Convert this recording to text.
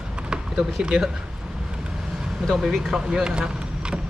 ไม่ต้องไปคิดเยอะ ไม่ต้องไปวิเคราะห์เยอะนะครับ